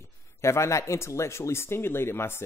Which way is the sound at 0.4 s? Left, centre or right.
Left.